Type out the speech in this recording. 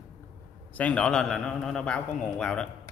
Sáng đỏ lên là nó báo có nguồn vào đó.